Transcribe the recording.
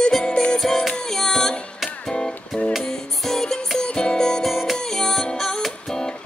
두근대잖아요. 살금살금 다가가요.